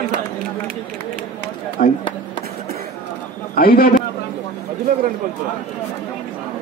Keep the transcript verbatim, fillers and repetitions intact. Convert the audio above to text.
ఐదో.